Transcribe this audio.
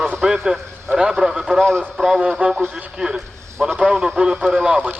Розбите, ребра випирали з правого боку зі шкіри, бо, напевно, були переламані.